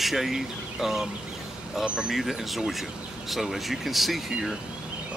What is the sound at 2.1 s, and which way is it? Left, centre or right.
Speech, centre.